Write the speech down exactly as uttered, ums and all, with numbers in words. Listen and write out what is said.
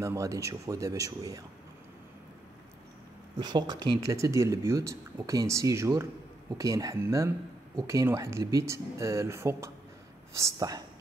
غادي نشوفوه دابا شوية. الفوق كاين ثلاثة ديال البيوت، وكاين séjour، وكاين حمام، وكاين واحد البيت آه، الفوق في السطح.